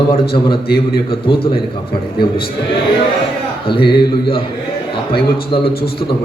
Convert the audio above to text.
తెల్లవారుజామున దేవుని యొక్క దూతలు ఆయన కాపాడే. దేవుని స్తోత్రం. హల్లెలూయా. ఆ పై వచనాల్లో చూస్తున్నాం.